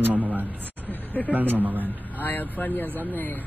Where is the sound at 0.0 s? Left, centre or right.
Right.